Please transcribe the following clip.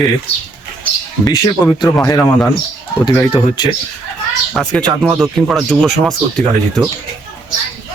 বিশ্বের পবিত্র মাহে রমাদান অতিবাহিত হচ্ছে। আজকে চাঁদমুহা দক্ষিণপাড়া যুব সমাজ কর্তৃক আয়োজিত।